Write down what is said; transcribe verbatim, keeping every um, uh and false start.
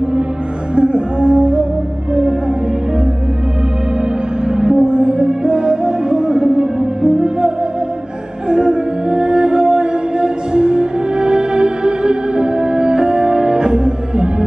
늘 함께하는데 왜 난 홀로 눈물만 흘리고 있는지.